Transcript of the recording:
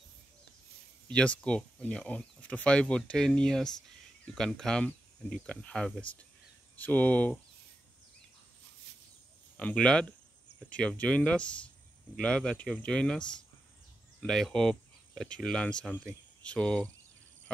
You just go on your own. After 5 or 10 years, you can come and you can harvest. So I'm glad that you have joined us. I'm glad that you have joined us, and I hope that you learn something. So.